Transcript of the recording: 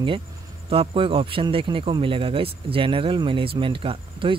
तो आपको एक ऑप्शन देखने को मिलेगा guys general management का। तो इस